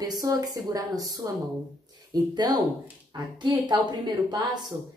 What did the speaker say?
Pessoa que segurar na sua mão. Então, aqui está o primeiro passo.